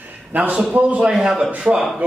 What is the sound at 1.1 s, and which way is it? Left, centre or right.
Speech, centre.